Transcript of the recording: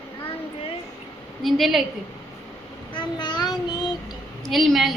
ನಿಂದೆಲ್ಲೈತಿ? ಎಲ್ಲಿ ಮ್ಯಾಲೆ?